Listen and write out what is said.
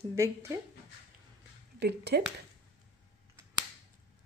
Big tip. Big tip.